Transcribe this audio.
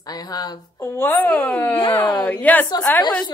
I have. Whoa. Yeah, yes, so I was.